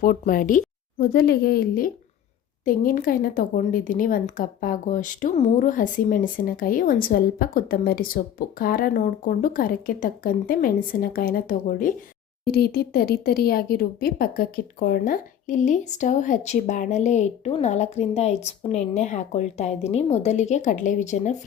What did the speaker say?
Support ಮಾಡಿ. ಮೊದಲಿಗೆ ಇಲ್ಲಿ ತೆಂಗಿನಕಾಯಿನ ತೊಗೊಂಡಿದ್ದೀನಿ, ಒಂದು ಕಪ್ ಆಗುವಷ್ಟು. 3 ಹಸಿಮೆಣಸಿನಕಾಯಿ, ಒಂದು ಸ್ವಲ್ಪ ಕೊತ್ತಂಬರಿ ಸೊಪ್ಪು. ಖಾರ ನೋಡಿಕೊಂಡು ಖಾರಕ್ಕೆ ತಕ್ಕಂತೆ ಮೆಣಸಿನಕಾಯಿನ ತಗೊಳ್ಳಿ. ಈ ರೀತಿ ತರಿ ತರಿಯಾಗಿ ರುಬ್ಬಿ ಪಕ್ಕಕ್ಕಿಟ್ಕೊಳ್ಳೋಣ. ಇಲ್ಲಿ ಸ್ಟವ್ ಹಚ್ಚಿ ಬಾಣಲೆ ಇಟ್ಟು 4ರಿಂದ 5 ಸ್ಪೂನ್ ಎಣ್ಣೆ ಹಾಕೊಳ್ತಾ ಇದ್ದೀನಿ. ಮೊದಲಿಗೆ ಕಡಲೆ ಬೀಜನ.